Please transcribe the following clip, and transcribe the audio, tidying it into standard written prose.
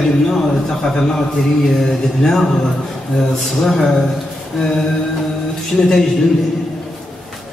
Nneɣ, ttaqafa-nneɣ tili deg-neɣ, ṣṣbeḥ, tuc nnatayij mliḥ.